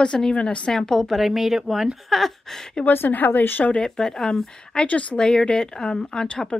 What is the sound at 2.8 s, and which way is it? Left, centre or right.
Speech, left.